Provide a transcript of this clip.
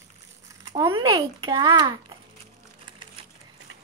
Oh my God.